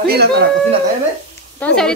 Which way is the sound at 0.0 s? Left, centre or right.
Right.